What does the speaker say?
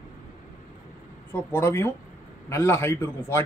So புடவையும் நல்ல height இருக்கும்.